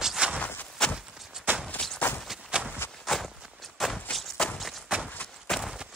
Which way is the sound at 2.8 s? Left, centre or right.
Left.